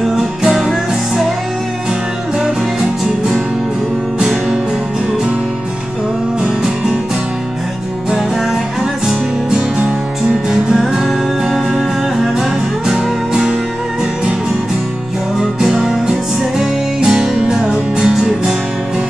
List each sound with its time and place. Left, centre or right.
0.1 s music: centre
4.2 s music: centre
9.0 s music: centre
15.6 s music: centre